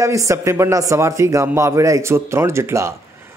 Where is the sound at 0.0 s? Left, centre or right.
Right.